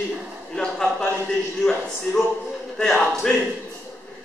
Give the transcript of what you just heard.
الا بقى الطالب تيجي لي واحد السيلو تيعض به.